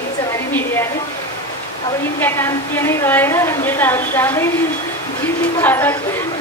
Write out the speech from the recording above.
भने मिडियाले अब यिनका काम के नै रहेर नेताहरू जाँदै ब्युटी पार्लर।